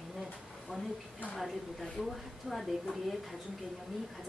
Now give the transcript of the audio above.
어느 비평가들보다도 하트와 네그리의 다중개념이 가장.